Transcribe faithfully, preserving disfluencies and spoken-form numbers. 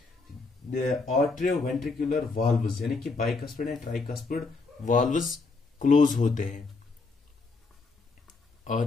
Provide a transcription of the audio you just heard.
Atrioventricular valves यानी कि bicuspid and tricuspid valves close होते हैं। और।